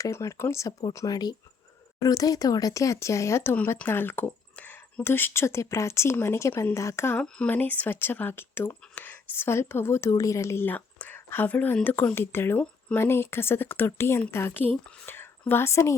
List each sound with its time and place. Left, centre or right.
0.0 s speech: left
1.1 s speech: left
2.0 s speech: left
3.8 s speech: left
4.5 s a sound: left
5.0 s speech: left
7.2 s speech: centre; by 10.1 s left
10.1 s speech: left
10.7 s a sound: left
11.3 s a woman's voice: left